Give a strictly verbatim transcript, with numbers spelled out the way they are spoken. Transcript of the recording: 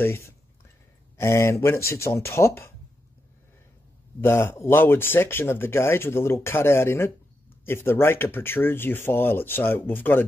Teeth. And when it sits on top, the lowered section of the gauge with a little cutout in it, if the raker protrudes, you file it. So we've got a